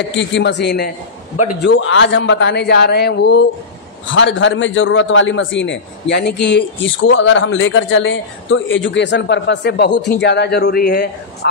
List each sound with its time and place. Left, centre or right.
0.1 s a man's voice: left